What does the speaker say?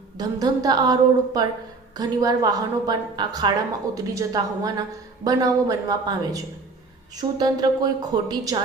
ધમધમતા આ રોડ ઉપર ઘણીવાર વાહનો પણ આ ખાડામાં ઉતરી જતા હોવાના બનાવો બનવા પામે છે. શું તંત્ર કોઈ ખોટી?